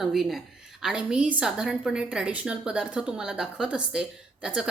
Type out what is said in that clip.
नवीन आहे आणि मी साधारणपणे ट्रॅडिशनल पदार्थ तुम्हाला दाखवत असते. त्याचं.